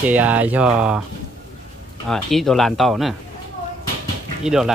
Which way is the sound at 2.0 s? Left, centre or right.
Centre.